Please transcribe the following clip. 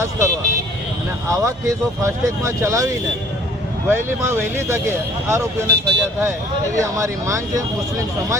કરવા અને આવા કેસો ફાસ્ટેગમાં ચલાવીને વહેલીમાં વહેલી તકે આરોપીઓને સજા થાય એવી અમારી માંગ છે. મુસ્લિમ સમાજ.